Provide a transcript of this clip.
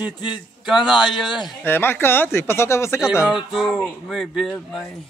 Canalha, né? É, mas cante, o pessoal quer você cantando. Eu tô meio bêbado, mas...